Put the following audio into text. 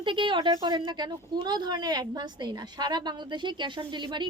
থেকেই অর্ডার করেন না কেন, কোনো ধরনের অ্যাডভান্স নেই না, সারা বাংলাদেশে cash on delivery.